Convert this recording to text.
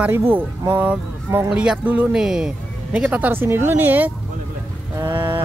Ribu. Mau ngeliat dulu nih. Ini kita taruh sini dulu nih ya. Boleh, boleh.